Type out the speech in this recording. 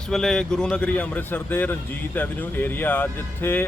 اس ویلے گرو نگری امرتسر دے رنجیت ایونیو ایریا، جتھے